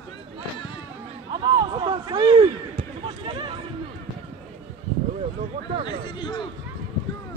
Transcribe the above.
Avance, Saïd. Ouais, on est en retard là.